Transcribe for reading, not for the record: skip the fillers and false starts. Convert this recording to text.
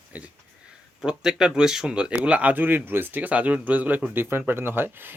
এই যে প্রত্যেকটা ড্রেস সুন্দর, এগুলো আজুরির ড্রেস, ঠিক আছে? আজুরির ড্রেসগুলো একটু ডিফারেন্ট প্যাটার্নে হয়।